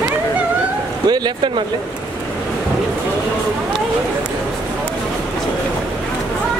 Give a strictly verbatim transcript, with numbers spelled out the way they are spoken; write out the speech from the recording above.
वो left hand मार ले।